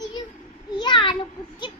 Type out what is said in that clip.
ഈ ആനക്കുട്ടി.